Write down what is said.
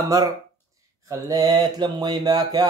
خليت لأمي ما.